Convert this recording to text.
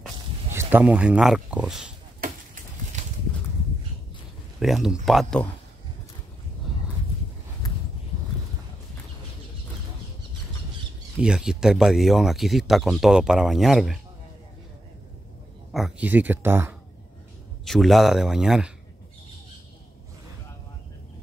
Estamos en Arcos, criando un pato. Y aquí está el badión, aquí sí está con todo para bañar, ve. Aquí sí que está chulada de bañar.